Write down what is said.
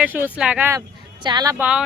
Shoes లాగా చాలా బాగుంది.